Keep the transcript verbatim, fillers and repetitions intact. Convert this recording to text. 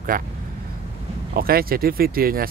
Oke, jadi videonya.